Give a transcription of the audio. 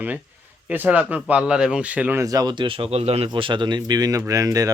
এছাড়া আপনার পার্লার এবং সেলুনের যাবতীয় সকল ধরনের প্রসাধনী, বিভিন্ন ব্র্যান্ডের।